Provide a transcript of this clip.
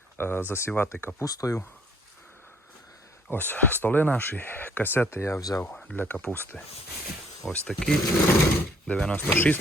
Засівати капустою. Ось столи наші. Касети я взяв для капусти. Ось такі. 96.